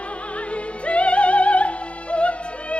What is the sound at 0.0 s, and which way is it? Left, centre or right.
Music, left.